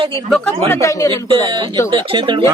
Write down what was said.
ಬೊಕ್ಕ ಪೂರ ಜೈನರು. ಎಡ್ಡೆ ಕ್ಷೇತ್ರ.